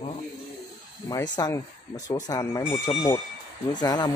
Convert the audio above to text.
Máy xăng, một số sàn, máy 1.1, mức giá là.